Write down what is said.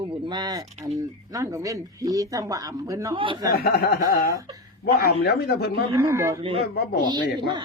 บุญมาอันนอนกับเว้นผีซ้ำบ่อ่ำเพิ่นเนาะว่าซั่น บ่อ่ำแล้วมีแต่เพิ่นมา ผีมาบอกเลข มาบอกเลขเนาะ